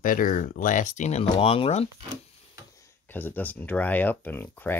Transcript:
Better lasting in the long run because it doesn't dry up and crack.